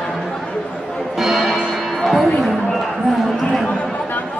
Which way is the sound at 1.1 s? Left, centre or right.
Centre.